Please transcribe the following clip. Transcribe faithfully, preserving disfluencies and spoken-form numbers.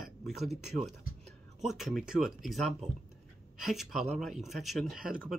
We call it cured. What can be cured? Example, H. pylori infection, Helicobacter.